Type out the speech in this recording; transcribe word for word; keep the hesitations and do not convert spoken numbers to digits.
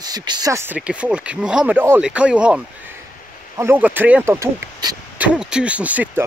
Suksessrike folk. Muhammad Ali, hva gjorde han? Han lå og trente, han tok to tusen situps.